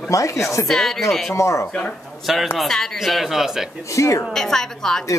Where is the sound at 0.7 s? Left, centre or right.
Centre.